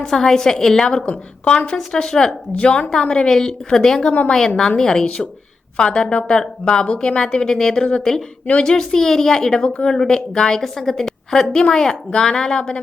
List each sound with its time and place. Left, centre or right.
0.0 s a woman's voice: centre
1.0 s a woman's voice: left
5.0 s a woman's voice: left
9.6 s a woman's voice: left